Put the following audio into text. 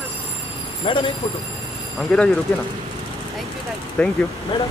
Madam एक photo. Ankita जी रुकिए ना। Thank you. Thank you. Madam.